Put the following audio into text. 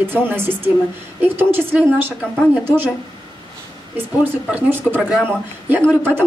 Системы. И в том числе и наша компания тоже использует партнерскую программу. Я говорю, поэтому.